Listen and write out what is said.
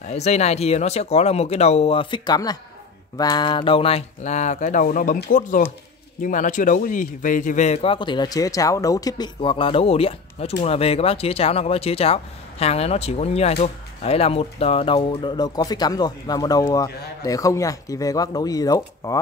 Đấy, dây này thì nó sẽ có là một cái đầu phích cắm này, và đầu này là cái đầu nó bấm cốt rồi nhưng mà nó chưa đấu cái gì. Về thì về các bác có thể là chế cháo đấu thiết bị hoặc là đấu ổ điện. Nói chung là về các bác chế cháo là các bác chế cháo. Hàng này nó chỉ có như này thôi. Đấy là một đầu có phích cắm rồi và một đầu để không nha. Thì về các bác đấu gì đấu. Đó.